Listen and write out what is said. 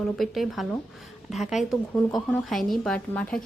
কলপেরটাই ভালো। ঢাকায় তো ঘোল কখনো খাইনি, বাট মাঠা।